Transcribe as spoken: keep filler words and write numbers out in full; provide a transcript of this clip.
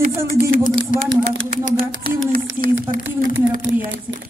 Целый день будут с вами, у вас будет много активностей, спортивных мероприятий.